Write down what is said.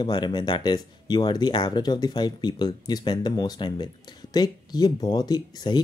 बारे में, that is you are the average of the 5 people you spend the most time with. तो एक ये बहुत ही सही।